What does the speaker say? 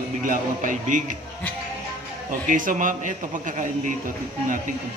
Bigla ako napaibig. Okay, so ma'am, eto pagkakain dito, titignan natin kung